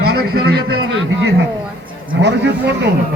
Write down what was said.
কালেকশনে যেতে হবে। নিজের হাতে। হরজিৎ মন্ডল।